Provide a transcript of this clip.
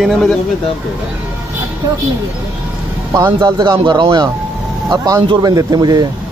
5 साल से काम कर रहा हूँ यहाँ और 500 रुपये देते हैं मुझे।